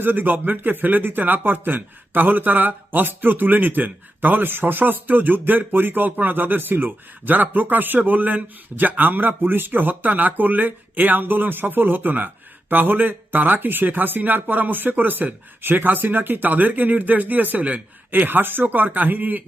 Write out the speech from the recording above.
যদি গভর্নমেন্টকে ফেলে দিতে না পারতেন, তাহলে তারা অস্ত্র তুলে নিতেন। তাহলে সশস্ত্র যুদ্ধের পরিকল্পনা যাদের ছিল, যারা প্রকাশ্যে বললেন যে আমরা পুলিশকে হত্যা না করলে এই আন্দোলন সফল হতো না, তাহলে তারা কি শেখ হাসিনার পরামর্শে করেছেন? শেখ হাসিনা কি তাদেরকে নির্দেশ দিয়েছিলেন? এই হাস্যকর কাহিনী।